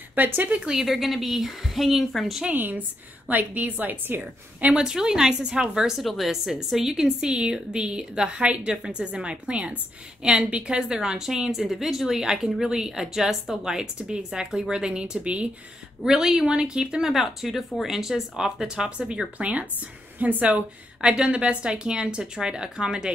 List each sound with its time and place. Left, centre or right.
0.1 s a woman's voice: right
0.7 s speech: centre
2.4 s a woman's voice: right
4.7 s speech: centre